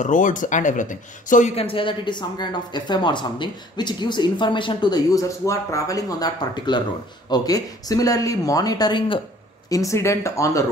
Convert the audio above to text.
Roads and everything. So you can say that it is some kind of FM or something which gives information to the users who are traveling on that particular road. Okay. Similarly, monitoring incident on the road.